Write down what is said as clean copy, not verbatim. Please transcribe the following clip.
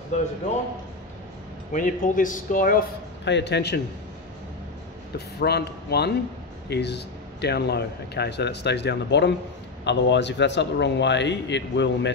Those are gone. When you pull this guy off, pay attention. The front one is down low, okay, so that stays down the bottom. Otherwise, if that's up the wrong way, it will mess.